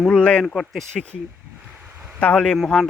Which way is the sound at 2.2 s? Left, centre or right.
Centre.